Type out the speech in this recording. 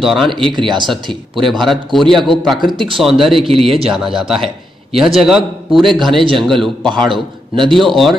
दौरान एक रियासत थी। पूरे भारत कोरिया को प्राकृतिक सौंदर्य के लिए जाना जाता है। यह जगह पूरे घने जंगलों, पहाड़ों, नदियों और